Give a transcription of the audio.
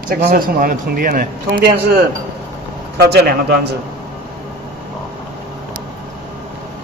这个是从哪里通电呢？通电是靠这两个端子。